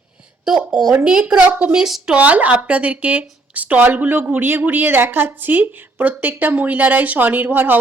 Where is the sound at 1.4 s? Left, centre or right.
Right.